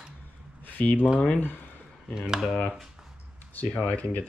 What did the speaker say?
feed line and see how I can get